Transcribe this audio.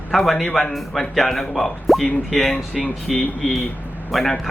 ถ้าวันนี้วันจันทร์เราก็บอก今天星期一วันอังค